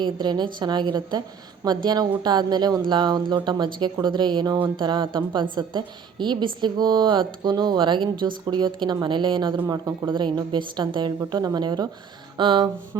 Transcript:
ಇದ್ರೇ ಚೆನ್ನಾಗಿರುತ್ತೆ. ಮಧ್ಯಾಹ್ನ ಊಟ ಆದಮೇಲೆ ಒಂದು ಲೋಟ ಮಜ್ಜಿಗೆ ಕುಡಿದ್ರೆ ಏನೋ ಒಂಥರ ತಂಪು ಅನಿಸುತ್ತೆ. ಈ ಬಿಸಿಲಿಗೂ ಅದಕ್ಕೂ ಹೊರಗಿನ ಜ್ಯೂಸ್ ಕುಡಿಯೋದಕ್ಕಿಂತ ಮನೇಲೇ ಏನಾದರೂ ಮಾಡ್ಕೊಂಡು ಕುಡಿದ್ರೆ ಇನ್ನೂ ಬೆಸ್ಟ್ ಅಂತ ಹೇಳ್ಬಿಟ್ಟು ನಮ್ಮ ಮನೆಯವರು.